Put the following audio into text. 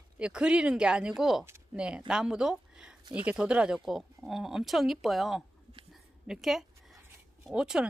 그리는 게 아니고, 네, 나무도 이게 도드라졌고 엄청 이뻐요. 이렇게 5,000원.